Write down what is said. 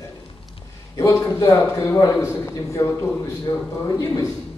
И вот когда открывали высокотемпературную сверхпроводимость,